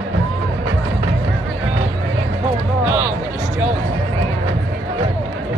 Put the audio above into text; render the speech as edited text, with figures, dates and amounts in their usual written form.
No, we just joke.